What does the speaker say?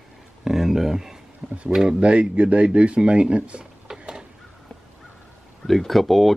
And I said, well, good day, do some maintenance. Do a couple oil